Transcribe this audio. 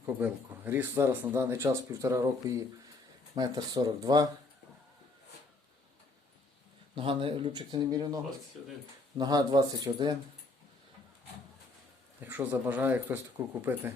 Кобилку. Ріст зараз на даний час 1,5 року її 1,42 м. Нога не, Любчик, ти не міряв ногу? 21. Нога 21. Якщо забажає хтось таку купити.